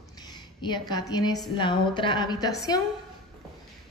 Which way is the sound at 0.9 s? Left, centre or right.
Centre.